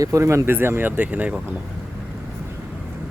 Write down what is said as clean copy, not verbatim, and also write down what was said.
এই পরিমাণ বিজি আমি আর দেখি নাই কখনো।